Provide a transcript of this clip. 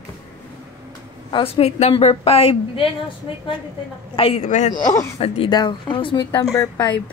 Housemate number 5. Hindi, housemate man. Dito na. Ay, dito ba yan? Hindi daw. Housemate number 5.